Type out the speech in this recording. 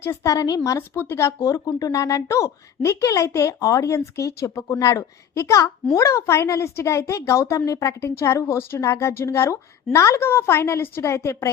చేస్తారని మనస్ఫూర్తిగా కోరుకుంటున్నానంటూ నిఖిల్ అయితే ఆడియన్స్ కి చెప్పుకున్నాడు. ఇక మూడవ ఫైనలిస్ట్ గా అయితే గౌతమ్ ని ప్రకటించారు హోస్ట్ నాగార్జున గారు. నాలుగవ ఫైనలిస్ట్ గా అయితే